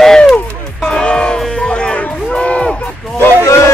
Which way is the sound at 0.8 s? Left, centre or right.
Centre.